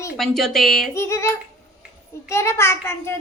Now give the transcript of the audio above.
75. 70 5 5.